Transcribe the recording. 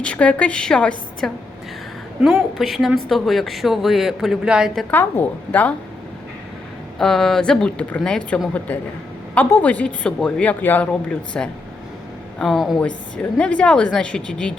Яке щастя. Ну, почнемо з того, якщо ви полюбляєте каву, да, забудьте про неї в цьому готелі. Або возіть з собою, як я роблю це. Ось. Не взяли, значить, ідіть.